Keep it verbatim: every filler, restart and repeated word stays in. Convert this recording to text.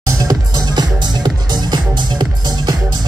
(no speech)